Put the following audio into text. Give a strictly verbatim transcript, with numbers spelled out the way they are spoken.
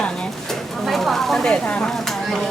ไง ตั้งแต่ทาน